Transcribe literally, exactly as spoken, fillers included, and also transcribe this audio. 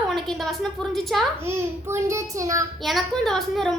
உனக்கு இந்த வசனம் புரிஞ்சுச்சா? ம், புரிஞ்சிச்சுண்ணா. எனக்கும் இந்த வசனம் ரொம்ப.